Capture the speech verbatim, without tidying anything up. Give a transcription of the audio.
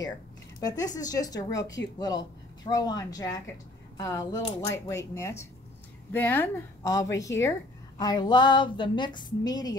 Here. But this is just a real cute little throw-on jacket, uh, little lightweight knit. Then over here, I love the mixed media.